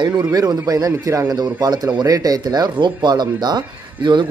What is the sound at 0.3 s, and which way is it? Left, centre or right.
A man's voice, right.